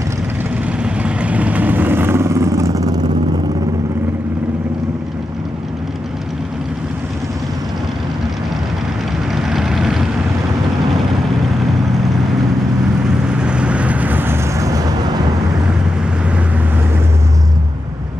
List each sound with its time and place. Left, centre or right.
0.7 s vehicle: centre; by 3.0 s right
9.3 s vehicle: centre
13.3 s vehicle: centre